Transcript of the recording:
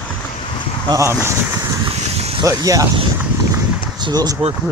But yeah, so those work